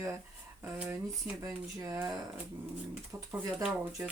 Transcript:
Nic nie będzie podpowiadało.